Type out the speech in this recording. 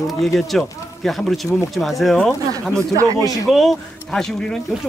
얘기했죠. 그냥 함부로 집어먹지 마세요. 한번 둘러보시고 다시 우리는 이쪽.